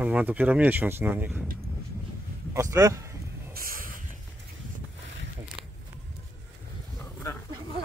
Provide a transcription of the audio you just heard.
On ma dopiero miesiąc na nich. Ostre? Dobra.